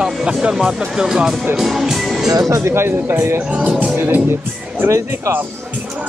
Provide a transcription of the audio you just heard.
आप टक्कर मार सकते हो कार से, ऐसा दिखाई देता है ये। देखिए क्रेजी कार।